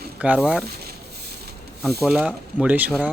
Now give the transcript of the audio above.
Karwar, Ankola, Murudeshwar.